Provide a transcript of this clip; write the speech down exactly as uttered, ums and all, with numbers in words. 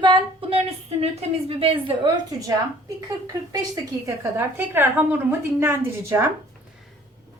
Ben bunların üstünü temiz bir bezle örteceğim. Bir kırk kırk beş dakika kadar tekrar hamurumu dinlendireceğim.